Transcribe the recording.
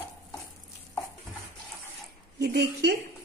ये देखिए।